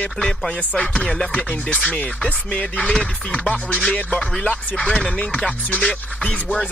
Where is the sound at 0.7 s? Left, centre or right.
Left.